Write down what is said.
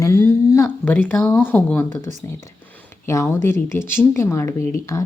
ಎಲ್ಲ ಬರಿತಾ ಹೋಗುವಂಥದ್ದು ಸ್ನೇಹಿತರೆ. ಯಾವುದೇ ರೀತಿಯ ಚಿಂತೆ ಮಾಡಬೇಡಿ.